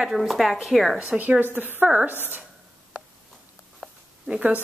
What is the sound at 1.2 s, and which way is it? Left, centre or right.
A woman's voice, right.